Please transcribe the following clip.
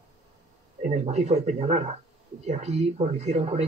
En el macizo de Peñalara. Y aquí, bueno, hicieron con